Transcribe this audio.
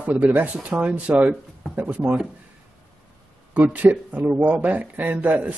With a bit of acetone, so that was my good tip a little while back. And